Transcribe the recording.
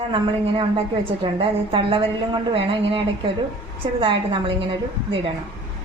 നമ്മളിങ്ങനെ ഉണ്ടാക്കി വെച്ചിട്ടുണ്ട്. അത് തള്ളവിരലും കൊണ്ട് വേണം ഇങ്ങനെ ഇടയ്ക്കൊരു ചെറുതായിട്ട് നമ്മളിങ്ങനെ ഒരു ഇതിടണം.